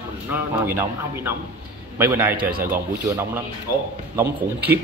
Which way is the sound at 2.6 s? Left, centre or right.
Centre.